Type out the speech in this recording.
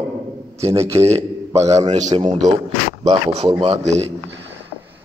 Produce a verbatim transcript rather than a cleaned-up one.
Tiene que pagarlo en este mundo bajo forma de.